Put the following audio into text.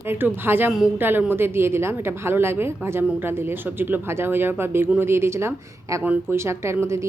একটু ভাজা মুগ ডাল ওর মধ্যে দিয়ে দিলাম, এটা ভালো লাগবে ভাজা মুগ ডাল দিলে। সবজিগুলো ভাজা হয়ে যাওয়ার পর বেগুনও দিয়ে দিয়েছিলাম। এখন পুঁই শাকটা এর মধ্যে দিয়ে।